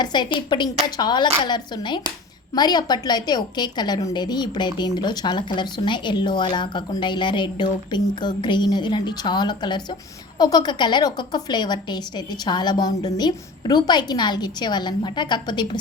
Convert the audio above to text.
Colours అయితే ఇప్పుడు ఇంకా చాలా కలర్స్ ఉన్నాయి. మరి అప్పట్లో అయితే ఒకే కలర్ ఉండేది. ఇప్పుడైతే ఇందులో చాలా కలర్స్ ఉన్నాయి. ఎల్లో అలా కాకుండా ఇలా red, pink, green ఇలాంటి చాలా కలర్స్. ఒక్కొక్క కలర్ ఒక్కొక్క ఫ్లేవర్ టేస్ట్ అయితే చాలా బాగుంటుంది. రూపాయికి 4 ఇచ్చేవాళ్ళు అనమాట. కాకపోతే ఇప్పుడు